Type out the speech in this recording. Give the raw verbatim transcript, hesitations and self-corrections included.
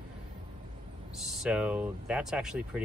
So that's actually pretty